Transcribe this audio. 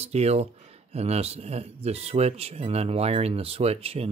Steel and this switch, and then wiring the switch in.